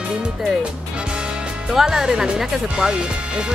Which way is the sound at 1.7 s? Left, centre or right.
Centre.